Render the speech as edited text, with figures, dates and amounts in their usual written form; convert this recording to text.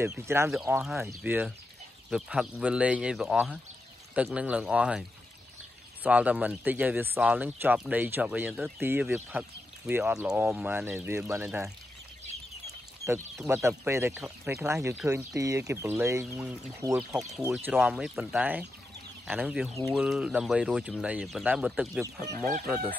ពីច្រើនវាអស់ហើយ វាផឹកវាលេងអីវាអស់ទឹកនឹងឡើងអស់ហើយ សល់តែបន្តិចហើយ វាសល់នឹងជាប់ដីជាប់អីចឹងទៅ ទាវាផឹកវាអត់ល្អហ្មងទេ។ វាបានន័យថាទឹកបើតែពេលខ្លះយើងឃើញទាគេប្រឡែងហួលផុកហួលច្រំអី ប៉ុន្តែអាហ្នឹងវាហួលដើម្បីរកចំណី ប៉ុន្តែបើទឹកវាផឹកមកត្រូវតែ